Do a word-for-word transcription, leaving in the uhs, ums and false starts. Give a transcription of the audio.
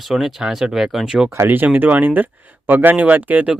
ને છાસઠ વેકન્સીઓ ખાલી છે મિત્રો આની અંદર. પગારની વાત કરીએ તો.